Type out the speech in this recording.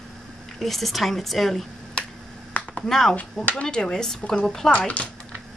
At least this time it's early. Now, what we're going to do is we're going to apply.